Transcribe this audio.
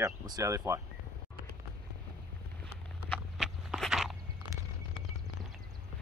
Yeah, let's see how they fly.